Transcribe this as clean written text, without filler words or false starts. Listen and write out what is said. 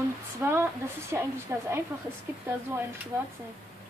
Und zwar, das ist ja eigentlich ganz einfach, es gibt da so einen schwarzen